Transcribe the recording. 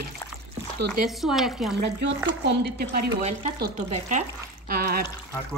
তো that's why আর কি আমরা যত কম দিতে পারি অয়েলটা তত বেটার। আর